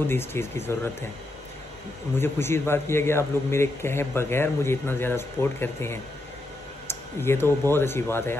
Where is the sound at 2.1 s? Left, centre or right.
Centre.